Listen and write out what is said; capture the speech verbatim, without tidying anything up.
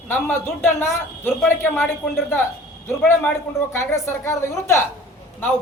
ನಮ್ಮ ದುಡ್ಡನ್ನ ದುರ್ಬಳಕೆ ಮಾಡಿಕೊಂಡಿದ್ದ ದುರ್ಬಳಕೆ ಮಾಡಿಕೊಂಡಿರುವ ಕಾಂಗ್ರೆಸ್ ಸರ್ಕಾರದ ವಿರುದ್ಧ ನಾವು.